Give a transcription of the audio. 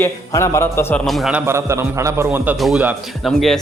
ಹಣ ಬರತ್ತಾ ಸರ್? ನಮ್ಗೆ ಹಣ ಬರತ್ತಾ? ನಮ್ಗೆ ಹಣ ಬರುವಂಥದ್ದು ಹೌದಾ? ನಮಗೆ?